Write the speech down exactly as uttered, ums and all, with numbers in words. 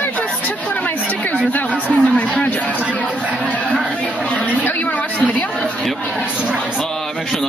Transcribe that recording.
I just took one of my stickers without listening to my project. Oh, you wanna watch the video? Yep. Uh, I'm actually not.